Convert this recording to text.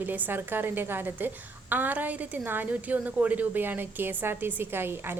സർക്കാരിന്റെ കാലത്ത് 6401 കോടി രൂപയാണ് KSRTCക്കായി.